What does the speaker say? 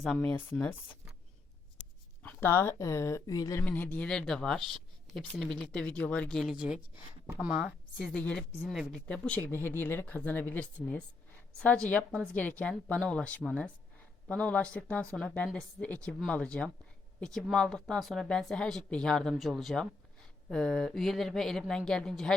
Kazanmayasınız. Daha üyelerimin hediyeleri de var. Hepsini birlikte videoları gelecek. Ama siz de gelip bizimle birlikte bu şekilde hediyeleri kazanabilirsiniz. Sadece yapmanız gereken bana ulaşmanız. Bana ulaştıktan sonra ben de sizi ekibime alacağım. Ekibime aldıktan sonra ben size her şekilde yardımcı olacağım. Üyelerime elimden geldiğince her